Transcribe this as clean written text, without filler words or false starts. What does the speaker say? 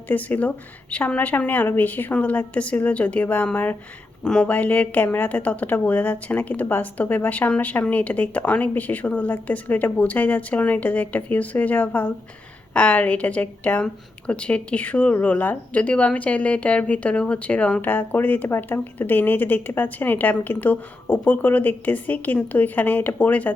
লাগতেছিল, সামনাসামনি আরও বেশি সুন্দর লাগতেছিল। যদিও বা আমার মোবাইলের ক্যামেরাতে ততটা বোঝা যাচ্ছে না, কিন্তু বাস্তবে বা সামনাসামনি এটা দেখতে অনেক বেশি সুন্দর লাগতেছিল। এটা বোঝাই যাচ্ছিল না এটা যে একটা ফিউজ হয়ে যাওয়া ভাল্ব আর এটা যে একটা হচ্ছে টিস্যু রোলার। যদিও বা আমি চাইলে এটার ভিতরেও হচ্ছে রংটা করে দিতে পারতাম, কিন্তু দেইনি। এই যে দেখতে পাচ্ছেন, এটা আমি কিন্তু উপর করেও দেখতেছি, কিন্তু এখানে এটা পড়ে যাচ্ছে।